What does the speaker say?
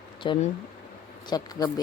చూడండి చక్కగా.